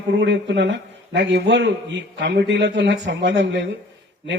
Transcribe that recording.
ఇప్పుడు కూడా చెప్తున్నానా, నాకు ఎవ్వరు ఈ కమిటీలతో నాకు సంబంధం లేదు. నేను.